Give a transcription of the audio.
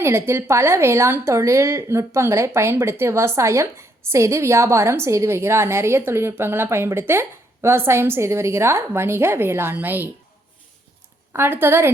நிலத்தில் பல வேளாண் தொழில்நுட்பங்களை பயன்படுத்தி விவசாயம் செய்து வியாபாரம் செய்து வருகிறார். நிறைய தொழில்நுட்பங்களை பயன்படுத்தி விவசாயம் செய்து வருகிறார். வணிக வேளாண்மை. அடுத்ததாக.